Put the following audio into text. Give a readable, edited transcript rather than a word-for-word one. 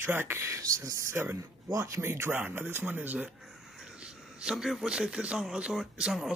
Track 7, Watch Me Drown. Now this one is a. Some people would say this song also.